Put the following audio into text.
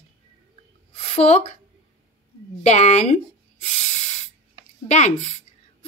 Folk dance, dance.